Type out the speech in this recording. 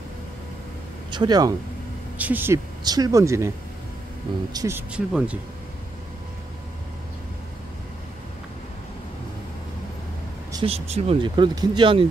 초량 77번지네. 77번지. 77번지. 그런데 김지한.